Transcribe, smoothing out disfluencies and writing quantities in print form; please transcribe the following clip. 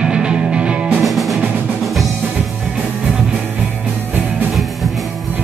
(no speech)